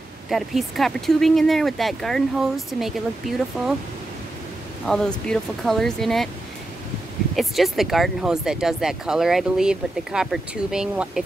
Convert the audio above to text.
Got a piece of copper tubing in there with that garden hose to make it look beautiful. All those beautiful colors in it. It's just the garden hose that does that color, I believe, but the copper tubing, if